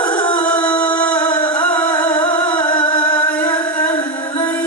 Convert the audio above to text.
آية.